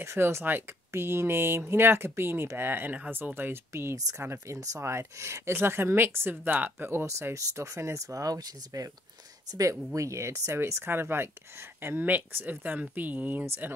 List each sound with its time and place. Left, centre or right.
0.0 s speech: right
3.7 s speech: right
4.2 s speech: right
6.3 s speech: right
6.9 s speech: right
9.5 s speech: right
10.6 s speech: right